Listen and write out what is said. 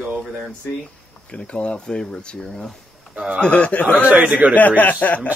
Go over there and see. Gonna call out favorites here, huh? I'm excited to go to Greece.